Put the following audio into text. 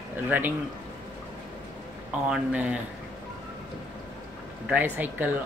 Running on dry cycle.